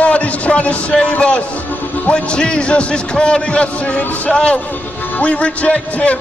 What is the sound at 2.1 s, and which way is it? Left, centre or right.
A man's voice, centre.